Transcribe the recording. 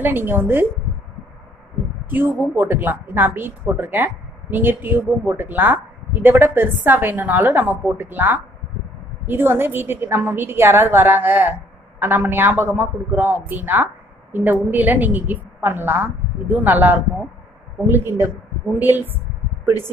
நீங்கள் வந்து டியூபும் போட்டுக்கலாம். நான் பீட் போட்டிருக்கேன், நீங்கள் டியூபும் போட்டுக்கலாம். இதை விட பெருசாக வேணும்னாலும் நம்ம போட்டுக்கலாம். இது வந்து நம்ம வீட்டுக்கு யாராவது வராங்க, நம்ம ஞாபகமாக கொடுக்குறோம் அப்படின்னா இந்த உண்டியலை நீங்கள் கிஃப்ட் பண்ணலாம். இதுவும் நல்லாயிருக்கும். உங்களுக்கு இந்த உண்டியல் பிடிச்சி.